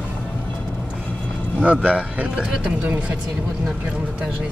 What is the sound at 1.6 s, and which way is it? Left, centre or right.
Speech, right.